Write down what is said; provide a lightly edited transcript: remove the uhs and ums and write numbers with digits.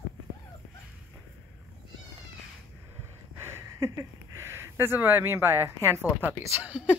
This is what I mean by a handful of puppies.